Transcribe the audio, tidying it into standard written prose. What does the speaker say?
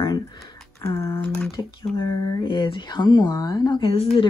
Lenticular is Hyungwon. Okay, this is a